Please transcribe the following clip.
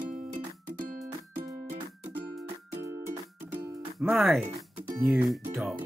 My new doll.